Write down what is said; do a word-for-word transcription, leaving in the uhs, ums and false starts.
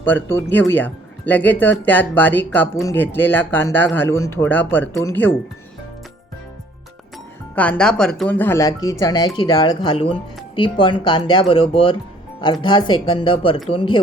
परतून घेऊया. लगेचच त्यात बारीक कापून घेतलेला कांदा घालून थोडा परतून घेऊ. कांदा परतून झाला की चण्याची डाळ घालून ती पण कांद्याबरोबर अर्धा सेकंद परतून घेऊ.